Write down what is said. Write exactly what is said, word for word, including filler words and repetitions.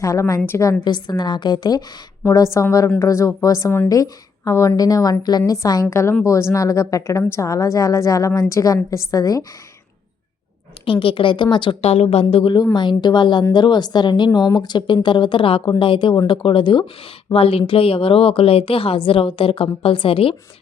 చాలా మంచిగా అనిపిస్తుంది నాకైతే. మూడో సోమవారం రోజు ఉపవాసం ఉండి ఆ వండిన వంటలన్నీ సాయంకాలం భోజనాలుగా పెట్టడం చాలా చాలా చాలా మంచిగా అనిపిస్తుంది. ఇంక ఇక్కడైతే మా చుట్టాలు, బంధువులు, మా ఇంటి వాళ్ళందరూ వస్తారండి. నోముకు చెప్పిన తర్వాత రాకుండా అయితే ఉండకూడదు. వాళ్ళ ఇంట్లో ఎవరో ఒకరు అయితే హాజరవుతారు కంపల్సరీ.